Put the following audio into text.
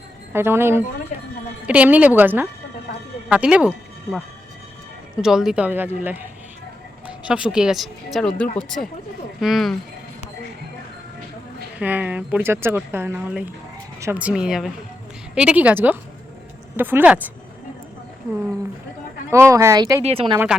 আর এটা মানে এটা এমনি লেবু গাছ না, পাতি লেবু? বাহ, জল দিতে হবে গাছগুলোয়, সব শুকিয়ে গেছে, যা রোদ্দুর পড়ছে। হ্যাঁ, পরিচর্যা করতে হয়, না হলেই সব ঝিমিয়ে যাবে। এইটা কি গাছ গো? এটা ফুল গাছ? ও হ্যাঁ, এইটাই দিয়েছে মনে হয় আমার।